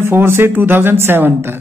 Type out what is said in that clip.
से 2007 तक।